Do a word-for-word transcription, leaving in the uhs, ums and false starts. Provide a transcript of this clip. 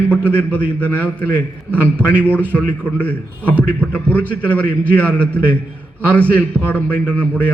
பயன்பட்டது என்பதை இந்த நேரத்திலே நான் பணிவோடு சொல்லிக்கொண்டு, அப்படிப்பட்ட புரட்சித் தலைவர் எம்ஜிஆர் இடத்திலே அரசியல் பாடம் பயின்ற நம்முடைய.